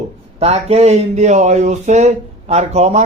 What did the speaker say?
তাকে হিন্দি হয় ওসে, আর ক্ষমা।